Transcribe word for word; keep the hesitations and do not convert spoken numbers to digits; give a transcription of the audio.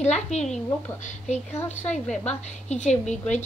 He likes reading Roper. He can't say very much. He said be great.